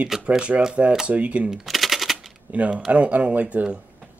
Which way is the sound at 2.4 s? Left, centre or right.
Right.